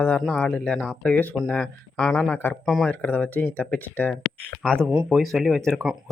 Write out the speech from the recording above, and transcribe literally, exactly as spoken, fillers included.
சாதாரண ஆள் இல்லை, நான் அப்போவே சொன்னேன். ஆனால் நான் கர்ப்பமாக இருக்கிறத வச்சு நீ தப்பிச்சிட்ட. அதுவும் பொய் சொல்லி வச்சுருக்கோம்.